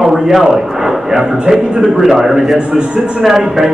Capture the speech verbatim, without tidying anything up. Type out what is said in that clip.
A reality after taking to the gridiron against the Cincinnati Bengals.